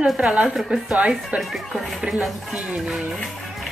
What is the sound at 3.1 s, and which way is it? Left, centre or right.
Music, centre.